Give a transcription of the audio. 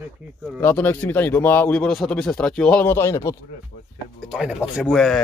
Já to nechci mít ani doma, u Liborosa to by se ztratilo, ale ono to ani nepotřebuje.